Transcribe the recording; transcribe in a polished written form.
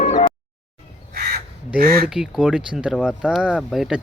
దేవుడికి కోడిచ్చిన తర్వాత బయట.